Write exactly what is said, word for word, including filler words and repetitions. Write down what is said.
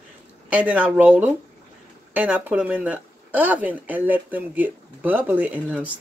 And then I roll them and I put them in the oven and let them get bubbly and let them.